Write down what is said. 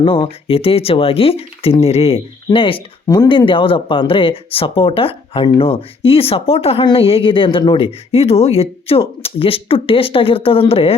ಯಥೇಚ್ಛವಾಗಿ ತಿನ್ನಿರಿ. ನೆಕ್ಸ್ಟ್ ಮುಂದಿಂದು ಯಾವುದಪ್ಪ ಅಂದರೆ ಸಪೋಟ ಹಣ್ಣು. ಈ ಸಪೋಟ ಹಣ್ಣು ಹೇಗಿದೆ ಅಂದರೆ ನೋಡಿ, ಇದು ಎಷ್ಟು ಟೇಸ್ಟಾಗಿರ್ತದಂದರೆ.